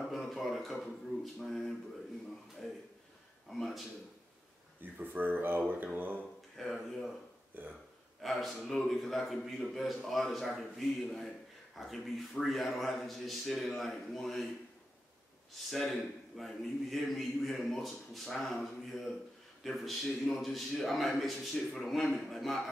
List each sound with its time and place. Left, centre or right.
0.0 s a man's voice: centre
3.4 s a man's voice: centre
4.9 s speech: right
6.5 s a man's voice: centre
7.5 s speech: right
8.2 s a man's voice: centre
15.5 s a man's voice: centre